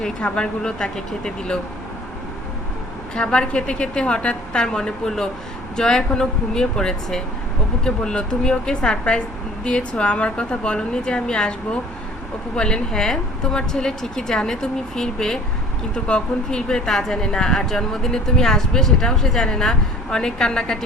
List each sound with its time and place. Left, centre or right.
0.0 s speech: centre
3.2 s speech: centre